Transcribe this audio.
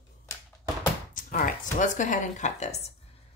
All right, so let's go ahead and cut this.